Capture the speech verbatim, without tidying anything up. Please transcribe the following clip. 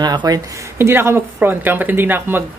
Ako. And hindi na ako mag-front cam at hindi na ako mag